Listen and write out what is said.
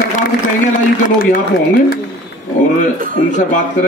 सरकार को कहेंगे LIU के लोग यहाँ पर होंगे और उनसे बात करें।